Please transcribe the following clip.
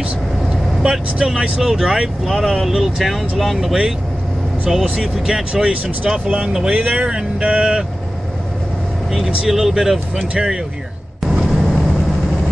But still nice little drive, a lot of little towns along the way. So we'll see if we can't show you some stuff along the way there, and you can see a little bit of Ontario here.